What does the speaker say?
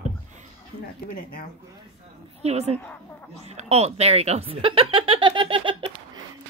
You're not doing it now. He wasn't. Oh, there he goes.